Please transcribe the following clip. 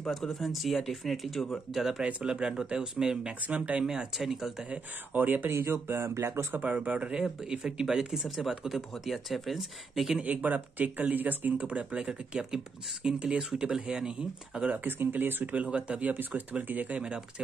बात करो फ्रेंड्स, जी हाँ डेफिनेटली जो ज़्यादा प्राइस वाला ब्रांड होता है उसमें मैक्सिमम टाइम में अच्छा ही निकलता है। और यहाँ पर ये जो ब्लैक रोज का पाउडर है इफेक्टिव बजट के हिसाब से बात करते हैं बहुत ही अच्छा है फ्रेंड्स। लेकिन एक बार आप चेक कर लीजिएगा स्किन के ऊपर अप्लाई करके कि आपकी स्किन के लिए सूटेबल है या नहीं। अगर आपकी स्किन के लिए सूटेबल होगा तभी आप इसको इस्तेमाल कीजिएगा, मेरा आपसे।